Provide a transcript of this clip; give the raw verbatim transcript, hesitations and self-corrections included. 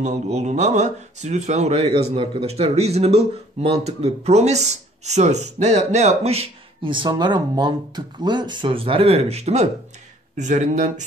Olduğunu ama siz lütfen oraya yazın arkadaşlar. Reasonable, mantıklı. Promise, söz. Ne, ne yapmış? İnsanlara mantıklı sözler vermiş, değil mi? Üzerinden.